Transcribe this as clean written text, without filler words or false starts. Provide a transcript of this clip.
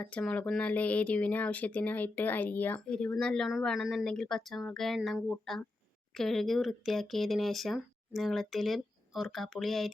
പച്ചമുളകും നല്ല എരിവിന് ആവശ്യത്തിനായിട്ട് അരിയുക. എരിവ് നല്ലോണം വേണമെന്നുണ്ടെങ്കിൽ പച്ചമുളക് എണ്ണം കൂട്ടാം. കഴുകി വൃത്തിയാക്കിയതിന് ശേഷം നീളത്തിൽ ഓർക്കാപ്പുളി.